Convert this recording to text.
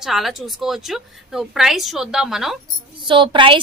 చాలా చూసుకోవచ్చు. So price చూద్దాం మనం. So price.